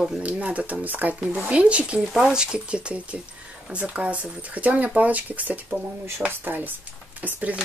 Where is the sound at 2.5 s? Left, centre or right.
Centre.